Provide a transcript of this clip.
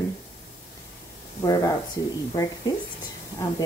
We're about to eat breakfast.